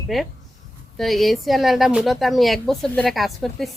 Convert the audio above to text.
তো এই চ্যানেলটা মূলত আমি 1 বছর ধরে কাজ করতেছি।